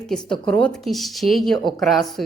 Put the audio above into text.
Стокротки ще є окрасою.